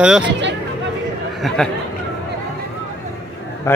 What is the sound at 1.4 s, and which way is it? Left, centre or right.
Speech, centre.